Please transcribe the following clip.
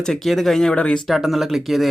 Check ചെയ്ത് കഴിഞ്ഞാൽ ഇവിടെ റീസ്റ്റാർട്ട് എന്നുള്ള ക്ലിക്ക് ചെയ്ത്.